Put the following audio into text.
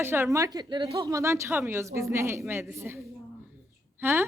Arkadaşlar marketlere tokmadan çıkamıyoruz biz ne hikmetise. Ha?